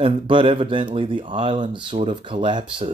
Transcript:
But evidently the island sort of collapses.